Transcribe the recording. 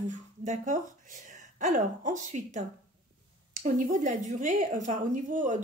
D'accord? Alors, ensuite, au niveau de la durée, enfin au niveau